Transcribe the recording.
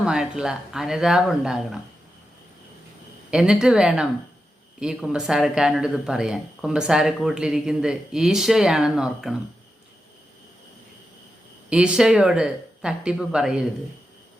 മായിട്ടുള്ള അനുതാപം ഉണ്ടാകണം. എന്നിട്ട് വേണം ഈ കുമ്പസാരക്കാരനോട് ഇത് പറയാൻ. കുമ്പസാരക്കൂട്ടിലിരിക്കുന്നത് ഈശോയാണെന്ന് ഓർക്കണം. ഈശോയോട് തട്ടിപ്പ് പറയരുത്.